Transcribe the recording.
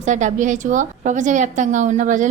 WHO ప్రపంచవ్యాప్తంగా ఉన్న ప్రజలు.